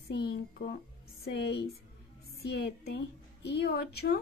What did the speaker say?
5, 6, 7 y 8.